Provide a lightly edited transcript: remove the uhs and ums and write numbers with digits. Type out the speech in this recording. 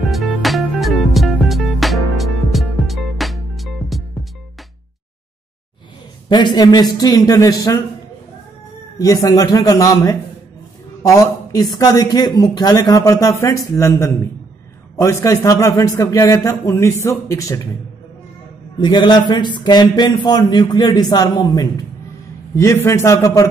Friends, amnesty international ये संगठन का नाम है और इसका देखिए मुख्यालय कहां पड़ता है फ्रेंड्स? लंदन में। और इसका स्थापना फ्रेंड्स कब किया गया था? 1961 में। देखिए अगला friends, campaign for nuclear disarmament, ये फ्रेंड्स आपका पड़ता।